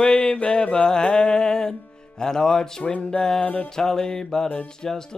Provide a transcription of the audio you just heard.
We've ever had. And I'd swim down to Tully, but it's just a